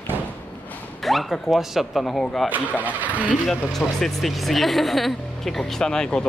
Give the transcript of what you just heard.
お腹壊しちゃったの方がいいかな。下痢だと直接的すぎるから、結構汚い言葉。